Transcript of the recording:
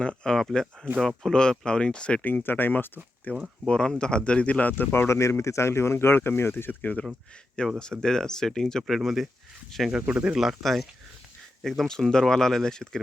आपल्या जेव्हा फुलं फ्लावरिंग सेटिंगचा टाईम असतो तेव्हा बोरॉनचा हात जरी दिला तर पावडर निर्मिती चांगली होऊन गळ कमी होते शेतकरी मित्रांनो. हे बघा, सध्या सेटिंगच्या पिरियडमध्ये शेंगा कुठेतरी लागत आहे. एकदम सुंदर वाल आलेला आहे शेतकरी.